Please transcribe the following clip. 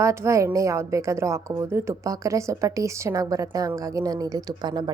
ಅಥವಾ ಎಣ್ಣೆ ಯಾವ್ದು ಬೇಕಾದರೂ ಹಾಕೋಬೋದು. ತುಪ್ಪ ಹಾಕಿದ್ರೆ ಸ್ವಲ್ಪ ಟೇಸ್ಟ್ ಚೆನ್ನಾಗಿ ಬರುತ್ತೆ, ಹಂಗಾಗಿ ನಾನು ಇಲ್ಲಿ ತುಪ್ಪನ.